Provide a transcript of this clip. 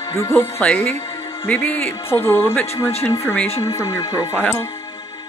Google Play maybe pulled a little bit too much information from your profile.